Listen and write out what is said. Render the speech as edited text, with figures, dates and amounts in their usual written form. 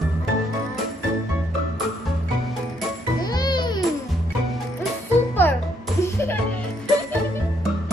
Super.